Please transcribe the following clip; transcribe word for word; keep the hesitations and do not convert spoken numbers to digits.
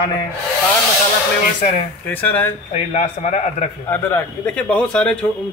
है, पान मसाला फ्लेवर, केसर है, केसर है, और ये लास्ट हमारा अदरक फ्लेवर। अदरक। ये देखिए बहुत सारे।